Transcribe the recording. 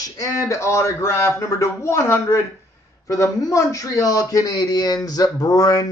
And autograph number to 100 for the Montreal Canadiens, Brendan.